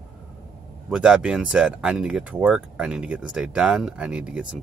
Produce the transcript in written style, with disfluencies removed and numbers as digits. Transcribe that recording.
With that being said, I need to get to work. I need to get this day done. I need to get some